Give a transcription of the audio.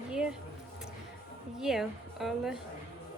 Є, але.